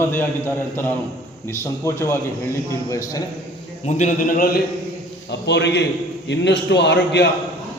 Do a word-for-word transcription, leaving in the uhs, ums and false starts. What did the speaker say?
ಆಗಿದ್ದಾರೆ ಅಂತ ನಾನು ನಿಸ್ಸಂಕೋಚವಾಗಿ ಹೇಳಲಿಕ್ಕೆ ಇಲ್ಲಿ ಬಯಸ್ತೇನೆ. ಮುಂದಿನ ದಿನಗಳಲ್ಲಿ ಅಪ್ಪವರಿಗೆ ಇನ್ನಷ್ಟು ಆರೋಗ್ಯ.